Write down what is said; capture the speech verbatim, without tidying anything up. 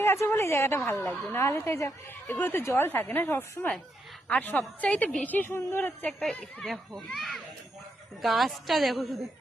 আছে বলে এই জায়গাটা ভালো লাগছে, নাহলে তো যা এগুলো তো জল থাকে না সবসময়। আর সবচাইতে বেশি সুন্দর হচ্ছে একটা, দেখো গাছটা, দেখো শুধু।